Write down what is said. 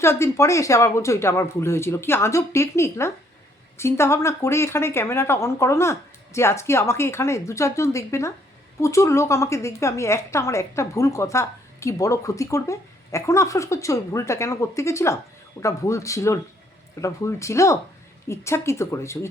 4 দিন পরে এসে আবার বলছে ওইটা আমার ভুল হয়েছিল। কি আজব টেকনিক না? চিন্তাভাবনা করে এখানে ক্যামেরাটা অন করো না যে আজকে আমাকে এখানে দু চারজন দেখবে না, প্রচুর লোক আমাকে দেখবে, আমি আমার একটা ভুল কথা কি বড় ক্ষতি করবে। এখন আফসোস করছে ওই ভুলটা কেন করতে গেছিলাম, ওটা ভুল ছিল, ওটা ভুল ছিল, ইচ্ছাকৃত করেছো।